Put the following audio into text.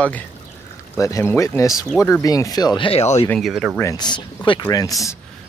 Let him witness water being filled. Hey, I'll even give it a rinse. Quick rinse.